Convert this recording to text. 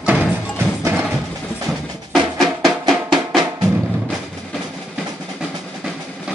(no speech)